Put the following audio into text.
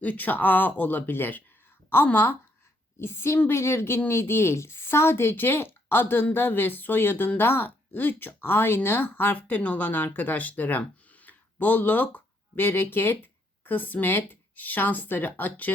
3A olabilir. Ama isim belirginliği değil, sadece adında ve soyadında 3 aynı harften olan arkadaşlarım. Bolluk, bereket, kısmet, şansları açık.